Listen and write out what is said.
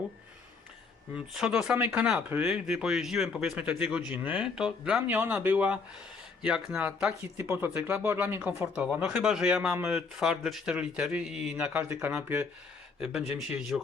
Co do samej kanapy, gdy pojeździłem powiedzmy te 2 godziny, to dla mnie ona była, jak na taki typ motocykla, była dla mnie komfortowa. No chyba że ja mam twarde 4 litery i na każdej kanapie będzie mi się jeździło.